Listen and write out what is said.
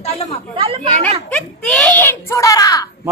எனக்கு தீயின் சுடரா.